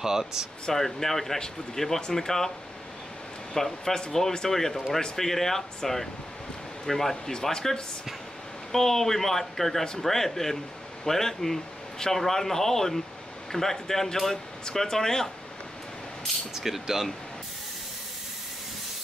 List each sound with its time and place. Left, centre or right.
0.0 s speech: centre
0.7 s speech: centre
3.5 s speech: centre
16.5 s speech: centre